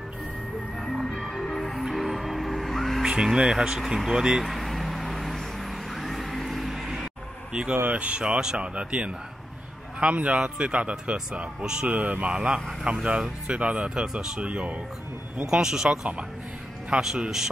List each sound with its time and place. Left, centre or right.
0.7 s music: centre
3.0 s speech: centre
4.5 s vehicle: centre
7.9 s speech: right
11.9 s speech: right
15.4 s speech: centre